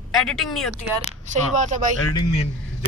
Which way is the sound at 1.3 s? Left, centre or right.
Right.